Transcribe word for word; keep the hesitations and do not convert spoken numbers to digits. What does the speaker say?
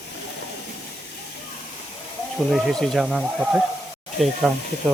চলে এসেছি জানার পথে সেই কাঙ্ক্ষিত।